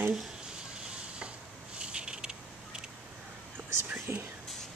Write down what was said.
That was pretty.